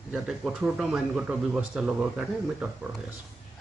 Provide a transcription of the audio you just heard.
যাতে কঠোৰতম আইনগত ব্যৱস্থা ল'বৰ কাৰণে আমি তৎপৰ হৈ আছোঁ।